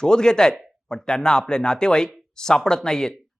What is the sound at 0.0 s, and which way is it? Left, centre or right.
Speech, centre.